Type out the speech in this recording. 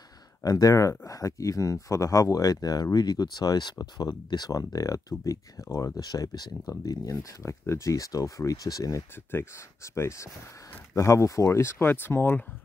And they're like, even for the HAWO 8, they are really good size, but for this one they are too big, or the shape is inconvenient. Like the G stove reaches in it, it takes space. The HAWO 4 is quite small.